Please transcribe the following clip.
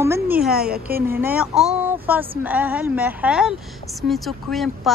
من النهاية كاين هنايا en face معاها المحل سميتو كوين.